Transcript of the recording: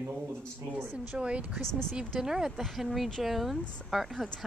In all of its glory. Just enjoyed Christmas Eve dinner at the Henry Jones Art Hotel.